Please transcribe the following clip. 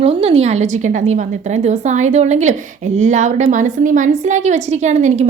ഒന്നും നീ ആലോചിക്കേണ്ട. നീ വന്ന് ഇത്രയും ദിവസം ആയതുള്ളെങ്കിലും എല്ലാവരുടെ മനസ്സ് നീ മനസ്സിലാക്കി വെച്ചിരിക്കുകയാണെന്ന് എനിക്ക്.